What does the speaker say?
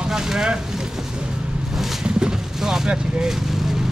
后壁一个，倒后壁一个。